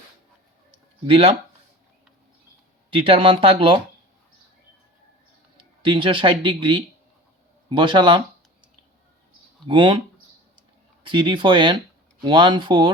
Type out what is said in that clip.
দিলাম, থিটার মান থাকলো 360 ডিগ্রি বসালাম, গুণ 3.14।